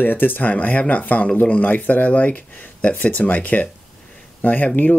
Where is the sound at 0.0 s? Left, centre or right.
Left.